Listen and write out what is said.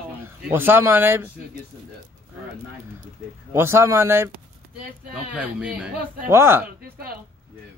What's up, my neighbor? Should get some Nike with that color. What's up, my neighbor? Don't play with me, man. What's that? What? Color? This color? Yeah.